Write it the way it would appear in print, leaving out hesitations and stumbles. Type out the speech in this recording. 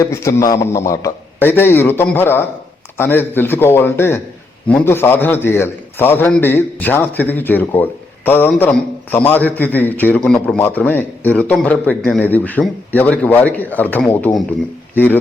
ప్రేరేపిస్తున్నామన్నమాట. అయితే ఈ ఋతంభర అనేది తెలుసుకోవాలంటే ముందు సాధన చేయాలి. సాధన నుండి ధ్యాన స్థితికి చేరుకోవాలి. తదనంతరం సమాధి స్థితి చేరుకున్నప్పుడు మాత్రమే ఈ ఋతంభర ప్రజ్ఞ అనేది విషయం ఎవరికి వారికి అర్థమవుతూ ఉంటుంది. ఈ